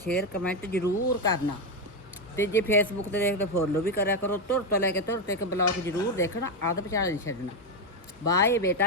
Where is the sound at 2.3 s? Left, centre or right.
Centre.